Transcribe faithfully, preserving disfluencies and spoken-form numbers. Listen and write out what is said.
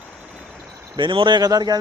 Benim oraya kadar gel.